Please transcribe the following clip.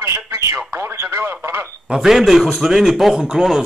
Že pičijo, kloni se delajo pri nas. Ma vem, da jih v Sloveniji poln klonov.